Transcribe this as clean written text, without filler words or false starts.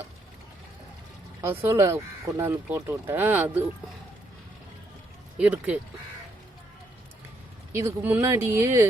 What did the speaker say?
Azolla கொண்டாந்து போட்டு விட்டேன், அது இருக்குது. இதுக்கு முன்னாடியே.